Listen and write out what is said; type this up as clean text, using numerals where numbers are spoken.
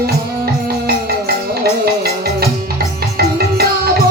Vrindavan.